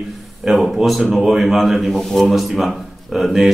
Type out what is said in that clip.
Evo, posebno u ovim vanrednim okolnostima.